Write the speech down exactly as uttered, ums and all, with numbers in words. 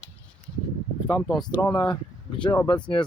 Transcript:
W tamtą stronę, gdzie obecnie